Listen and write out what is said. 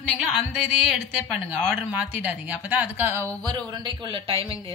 அந்த இதையே எடுத்தே பண்ணுங்க, ஆர்டர் மாத்திடாதீங்க. அப்பதான் அதுக்கு ஒவ்வொரு உருண்டைக்கு உள்ள டைமிங்.